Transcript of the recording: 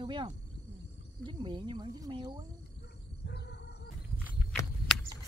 Biết không? Dính miệng nhưng mà dính meo quá.